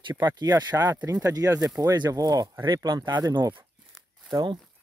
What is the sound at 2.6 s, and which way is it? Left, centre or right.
Speech, right.